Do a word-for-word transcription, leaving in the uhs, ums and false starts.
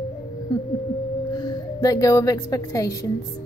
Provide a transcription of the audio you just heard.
Let go of expectations.